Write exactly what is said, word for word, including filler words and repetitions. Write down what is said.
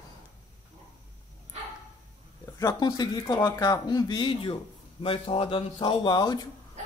Eu já consegui colocar um vídeo, mas só rodando só o áudio.